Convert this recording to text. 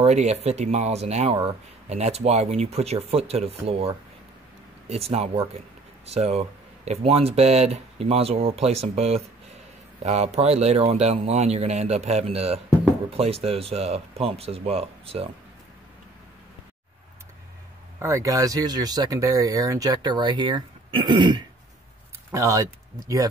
Already at 50 miles an hour, and that's why when you put your foot to the floor, it's not working. So if one's bad, you might as well replace them both. Probably later on down the line, you're going to end up having to replace those pumps as well. So, all right, guys, here's your secondary air injector right here. You have